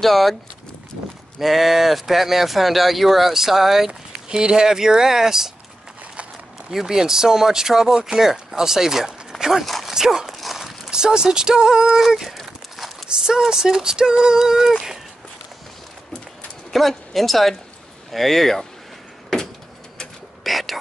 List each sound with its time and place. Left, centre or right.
0.0 s speech: centre
1.4 s speech: centre
4.3 s female singing: right
6.7 s female singing: centre
9.4 s speech: centre
9.8 s female singing: centre
10.3 s walk: centre
10.6 s a sound: centre
13.5 s female singing: centre
16.7 s speech: centre
20.4 s whispering: centre